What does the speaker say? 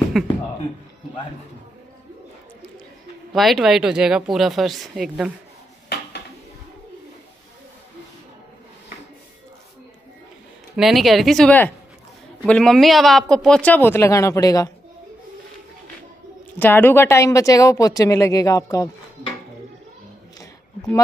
White white हो जाएगा पूरा फर्श एकदम। नैनी कह रही थी सुबह, बोली मम्मी अब आपको पोछा बहुत लगाना पड़ेगा, झाड़ू का टाइम बचेगा वो पोछे में लगेगा आपका।